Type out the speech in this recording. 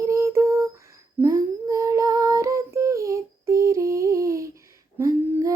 ಮಂಗಳಾರತಿ ಎತ್ತಿರೆ. ಮಂಗಳ.